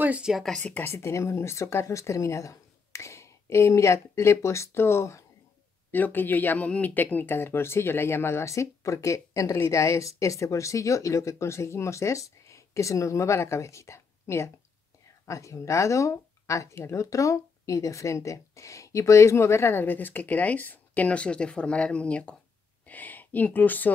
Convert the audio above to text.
Pues ya casi casi tenemos nuestro Carlos terminado. Mirad, le he puesto lo que yo llamo mi técnica del bolsillo, la he llamado así, porque en realidad es este bolsillo y lo que conseguimos es que se nos mueva la cabecita. Mirad, hacia un lado, hacia el otro y de frente. Y podéis moverla las veces que queráis, que no se os deformará el muñeco. Incluso